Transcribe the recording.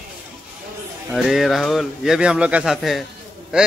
अरे राहुल, ये भी हम लोग का साथ है।